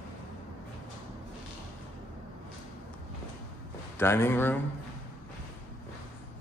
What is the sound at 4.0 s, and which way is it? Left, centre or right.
Speech, centre.